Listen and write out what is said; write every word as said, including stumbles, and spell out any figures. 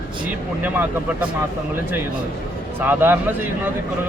ഈ പുണ്യമാക്കപ്പെട്ട മാസങ്ങളിൽ ചെയ്യുന്നത്. സാധാരണ ചെയ്യുന്ന ദിക്റുകൾ.